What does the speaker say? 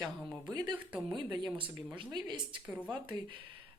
Тягуємо видих, то ми даємо собі можливість керувати.